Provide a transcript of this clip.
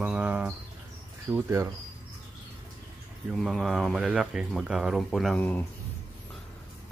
Mga shooter, yung mga malalaki, magkakaroon po ng